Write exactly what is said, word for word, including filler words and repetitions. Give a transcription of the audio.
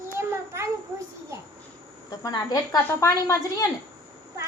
એમાં પાણી ઘૂસી જાય. તો પણ આ ડેડકા તો પાણીમાં જ રહીએ ને.